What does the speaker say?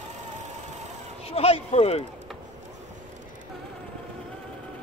Straight through.